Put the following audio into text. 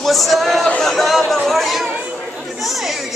What's up, my love? How are you? Good to see you again.